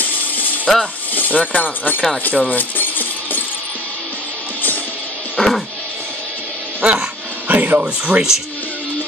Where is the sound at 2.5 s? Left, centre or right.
Left.